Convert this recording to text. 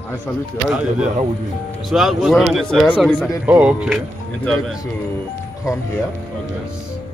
I salute you. How you doing? How we doing? So what's going on, sir? We needed Oh, okay. We needed to come here. Okay.